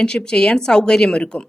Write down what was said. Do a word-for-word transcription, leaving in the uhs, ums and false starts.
Internship ചെയ്യാൻ സൗകര്യമൊരുക്കും.